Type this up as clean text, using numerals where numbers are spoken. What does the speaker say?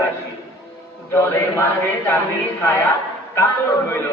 রাশি। জলের মাঝে চাঁদের ছায়া কাতর হইল।